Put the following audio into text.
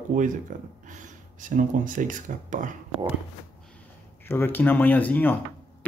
Coisa, cara. Você não consegue escapar, ó. Joga aqui na manhãzinha, ó.